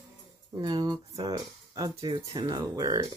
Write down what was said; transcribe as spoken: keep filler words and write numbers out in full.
No, because I, I do tend to wear it.